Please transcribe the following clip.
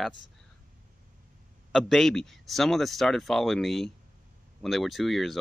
A baby. Someone that started following me when they were 2 years